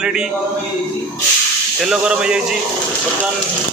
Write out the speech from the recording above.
Ready, ତେଲ ଗରମ ହେଇଯାଇଛି ବର୍ତ୍ତମାନ।